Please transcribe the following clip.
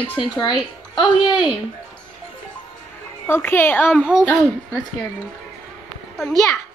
Makes sense, right? Oh, yay. Okay, hold. Oh, that scared me. Yeah.